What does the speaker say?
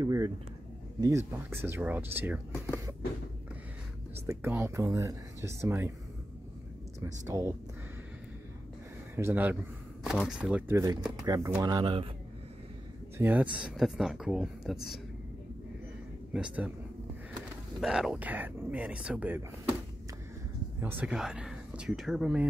Weird. These boxes were all just here. Just the golf on that. Just somebody stole. Here's another box they looked through, they grabbed one out of. So yeah, that's not cool. That's messed up. Battle Cat, man, he's so big. They also got two Turbo Man.